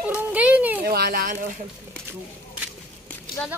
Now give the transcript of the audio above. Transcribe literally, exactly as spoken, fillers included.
Purong gayon eh. Eh, wala ka naman. Dala.